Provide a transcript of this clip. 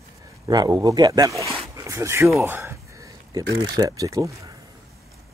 Right, well, we'll get them up for sure. Get the receptacle.